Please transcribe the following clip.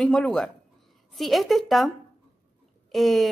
Mismo lugar. Si este está